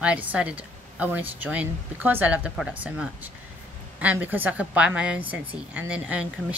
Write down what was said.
I decided I wanted to join because I love the product so much, and because I could buy my own Scentsy and then earn commission.